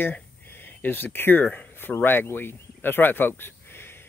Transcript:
Here is the cure for ragweed. That's right, folks.